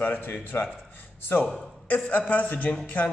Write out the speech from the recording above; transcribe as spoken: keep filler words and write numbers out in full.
Respiratory tract. So if a pathogen can.